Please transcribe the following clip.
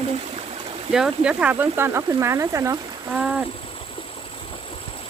เดี๋ยวถ่าเบิ่งตอนเอาขึ้นมานะจ๊ะเนาะ